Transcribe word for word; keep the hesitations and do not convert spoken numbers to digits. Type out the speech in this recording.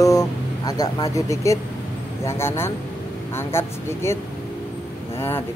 Agak maju dikit, yang kanan angkat sedikit. Nah, di